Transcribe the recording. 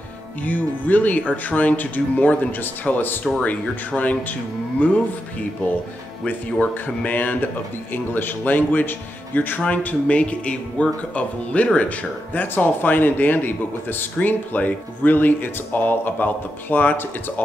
You really are trying to do more than just tell a story. You're trying to move people with your command of the English language. You're trying to make a work of literature. That's all fine and dandy, but with a screenplay, really it's all about the plot. It's